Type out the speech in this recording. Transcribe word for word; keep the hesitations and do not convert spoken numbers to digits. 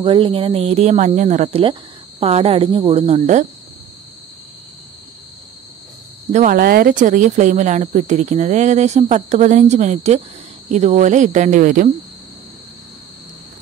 മുകളിൽ ഇങ്ങനെ നേരിയ മഞ്ഞ നിറത്തിൽ പാട അടിഞ്ഞു കൂടുന്നുണ്ട്. ഇത് വളരെ ചെറിയ ഫ്ലെയിമിലാണ് ഇപ്പോൾ ഇട്ടിരിക്കുന്നത്. ഏകദേശം പത്ത് പതിനഞ്ച് മിനിറ്റ് ഇതുപോലെ ഇട്ടേണ്ടി വരും.